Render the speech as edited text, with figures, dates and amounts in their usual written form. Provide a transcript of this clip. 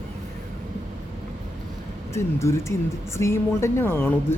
ഇതെന്തൊരു ചിന്ത, ശ്രീമോൾ തന്നെയാണോ ഇത്?